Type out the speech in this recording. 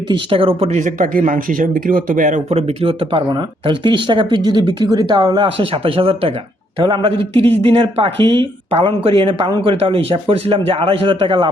30 টাকার উপর রিজেক্ট পাখি মাংস হিসেবে বিক্রি করতে হবে, এর উপরে বিক্রি করতে পারবো না। তাহলে 30 টাকা পিস যদি বিক্রি করি তাহলে আসে 27,000 টাকা। তাহলে আমরা যদি 30 দিনের পাখি পালন করি, এনে পালন করি, তাহলে হিসাব করেছিলাম যে 2,500 টাকা লাভ।